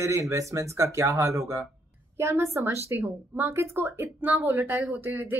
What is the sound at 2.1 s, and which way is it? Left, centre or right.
Speech, right.